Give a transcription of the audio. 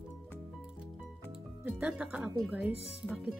Nagtataka ako guys, bakit